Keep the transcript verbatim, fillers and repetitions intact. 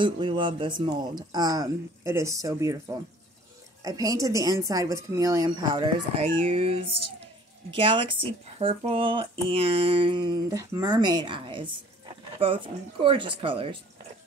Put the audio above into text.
Absolutely love this mold. Um, it is so beautiful. I painted the inside with chameleon powders. I used Galaxy Purple and Mermaid Eyes, both gorgeous colors.